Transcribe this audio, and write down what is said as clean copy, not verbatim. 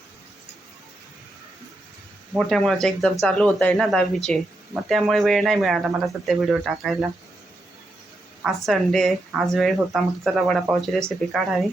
मोठ्या मुलाचे एक्झाम चालू होत आहे ना 10वीचे, मग त्यामुळे वेळ नाही मिळाला मला सध्या व्हिडिओ टाकायला. आज संडे, आज वेळ होता, मग चला वडापावची रेसिपी काढावी.